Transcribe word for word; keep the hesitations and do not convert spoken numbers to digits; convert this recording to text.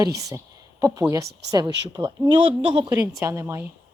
Ларіси. По пояс все вищупала. Ні одного корінця немає.